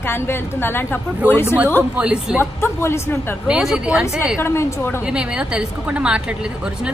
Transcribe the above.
Conway వెళ్తుంది. అలాంటప్పుడు పోలీసులు మొత్తం పోలీసులు ఉంటారు. రోజు పోలీసులు ఎక్కడ మేము చూడము. ఇది మేమేదో తెలుసుకోకుండా మాట్లాడలేదు, ఒరిజినల్.